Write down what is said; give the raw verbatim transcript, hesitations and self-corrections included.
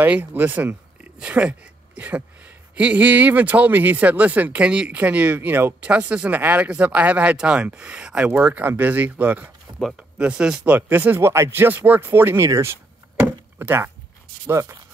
Listen, he, he even told me, he said, listen, can you, can you, you know, test this in the attic and stuff? I haven't had time. I work, I'm busy. Look, look, this is, look, this is what I just worked forty meters with that. Look.